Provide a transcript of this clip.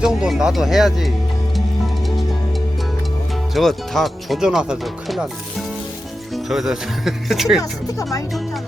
정도는 나도 해야지. 저거 다 조져놔서 저 큰일 났네. 스티커 많이 줬잖아.